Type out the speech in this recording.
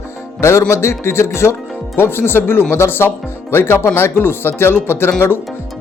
driver మద్ది, teacher Kishore, cooption సభ్యులు mother సాబ్, వైకాపా నాయకులు సత్యాలు, పత్తిరంగడు,